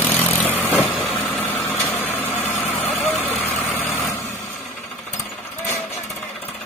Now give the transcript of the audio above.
(no speech)